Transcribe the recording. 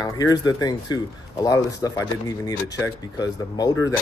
Now, here's the thing too. A lot of the stuff I didn't even need to check because the motor that